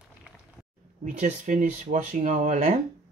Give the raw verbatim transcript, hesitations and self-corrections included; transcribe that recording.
We just finished washing our lamb.